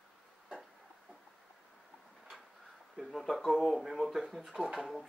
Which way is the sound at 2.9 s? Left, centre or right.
Centre.